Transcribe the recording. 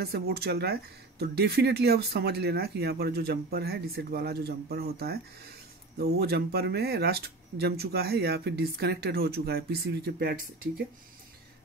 से बोर्ड चल रहा है तो डेफिनेटली आप समझ लेना कि यहाँ पर जो जंपर है, रिसेट वाला जो जंपर होता है, तो वो जंपर में रस्ट जम चुका है या फिर डिस्कनेक्टेड हो चुका है पीसीबी के पैड से, ठीक है।